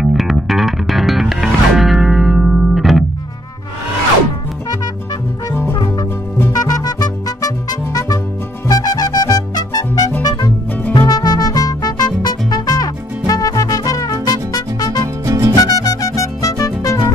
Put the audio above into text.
(no speech)